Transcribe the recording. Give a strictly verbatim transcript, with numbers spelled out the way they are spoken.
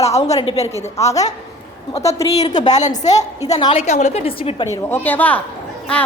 அவங்க ரெண்டு பேருக்கு இது. ஆக மொத்தம் த்ரீ இருக்குது பேலன்ஸு. இதை நாளைக்கு அவங்களுக்கு டிஸ்ட்ரிபியூட் பண்ணிடுவோம். ஓகேவா? ஆ.